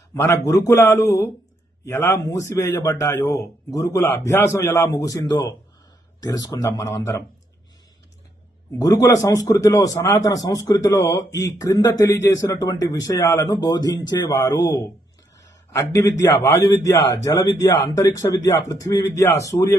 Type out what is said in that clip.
మన గురుకులాలు ఎలా మూసివేయబడ్డాయో, గురుకుల అభ్యాసం ఎలా ముగిసిందో తెలుసుకుందాం మనం అందరం. గురుకుల సంస్కృతిలో, సనాతన సంస్కృతిలో ఈ క్రింద తెలియజేసినటువంటి విషయాలను బోధించేవారు. అగ్ని విద్య, వాయు విద్య, జల విద్య, అంతరిక్ష విద్య, పృథ్వీ విద్య, సూర్య.